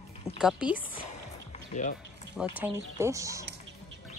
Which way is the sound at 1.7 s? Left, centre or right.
Left.